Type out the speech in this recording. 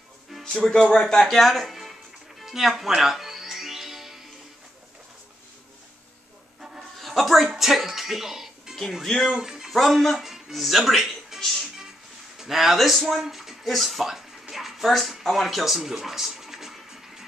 Should we go right back at it? Yeah, why not? A breathtaking view from the bridge. Now this one is fun. First, I want to kill some Goombas.